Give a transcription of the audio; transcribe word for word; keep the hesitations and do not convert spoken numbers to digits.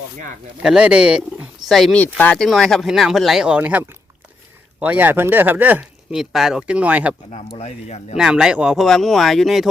ก็เลยได้ใส่มีดปาดจังหน่อยครับให้น้ำเพิ่นไหลออกนี่ครับ ขออนุญาตเพิ่นเด้อครับเด้อมีดปาดออกจังหน่อยครับ น้ำบ่ไหลดิยันแล้ว น้ำไหลออกเพราะว่างัวอยู่ใน